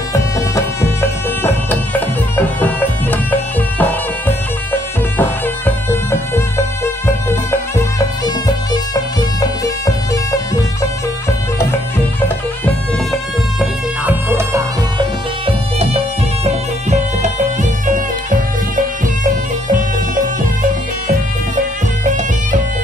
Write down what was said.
(no speech)